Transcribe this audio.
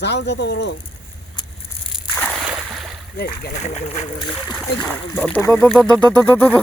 জাল যত বড়। এই গেল গেল গেল গেল গেল। এই গেল। ধর, ধর, ধর, ধর, ধর, ধর, ধর, ধর।